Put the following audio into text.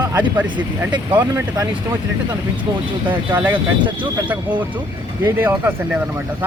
అది పరిస్థితి. అంటే గవర్నమెంట్ తన ఇష్టం వచ్చినట్టు తను పెంచుకోవచ్చు, అలాగే పెంచవచ్చు, పెంచకపోవచ్చు, ఏదే అవకాశం లేదనమాట.